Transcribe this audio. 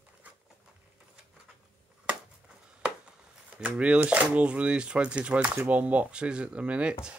He really struggles with these 2021 boxes at the minute.